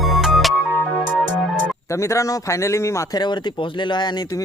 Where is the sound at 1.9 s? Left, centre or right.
Left.